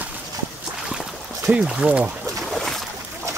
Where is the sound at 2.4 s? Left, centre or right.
Centre.